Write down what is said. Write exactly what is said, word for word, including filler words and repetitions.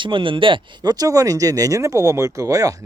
심었는데 이쪽은 이제 내년에 뽑아 먹을 거고요.